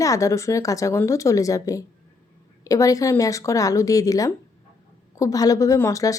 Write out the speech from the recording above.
আদা রসুনের কাঁচা গন্ধ চলে যাবে। এবার এখানে ম্যাশ করা আলু দিয়ে দিলাম। খুব ভালোভাবে মশলার।